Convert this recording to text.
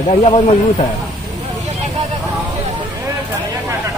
डरिया बहुत मजबूत है।